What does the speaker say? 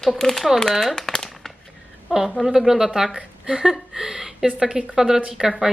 Pokruszone. O, on wygląda tak. Jest w takich kwadracikach.